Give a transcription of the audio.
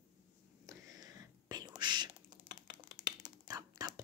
Peluche. Tap tap.